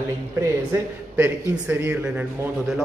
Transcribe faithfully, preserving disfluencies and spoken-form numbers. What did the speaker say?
Alle imprese per inserirle nel mondo del